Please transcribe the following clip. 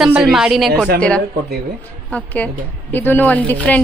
Assemble ಮಾಡಿನೇ ಕೊಡ್ತೀರಾ? ಕೊಡ್ತೀವಿ. ಓಕೆ, ಇದೂ ಒಂದು ಡಿಫ್ರೆಂಟ್.